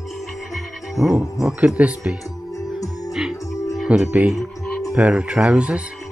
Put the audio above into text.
Oh, what could this be? Could it be a pair of trousers?